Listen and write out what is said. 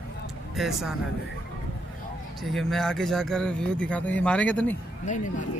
एहसान अली। ठीक है, मैं आगे जाकर व्यू दिखाता हूँ। ये मारेंगे तो नहीं? नहीं, नहीं मारते।